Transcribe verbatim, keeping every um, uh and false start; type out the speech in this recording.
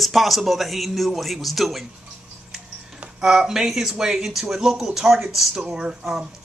Possible that he knew what he was doing. Uh, made his way into a local Target store, um,